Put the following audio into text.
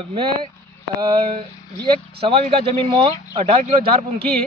મેં 1.25 વીઘા જમીનમાં 18 કિલો ઝાર પૂંખી.